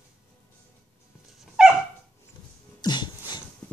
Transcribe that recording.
(no speech)